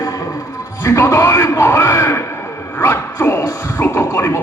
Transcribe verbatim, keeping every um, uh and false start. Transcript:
যি গদাৰ প্ৰহাৰে ৰাজ্য অচ্যুত কৰিব।